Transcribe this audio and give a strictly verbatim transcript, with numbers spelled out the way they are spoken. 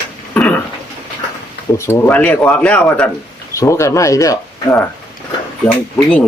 โอ้โส ว่าเรียกออกแล้วว่าท่าน โสกันมาอีกแล้ว เออเสียงผู้หญิง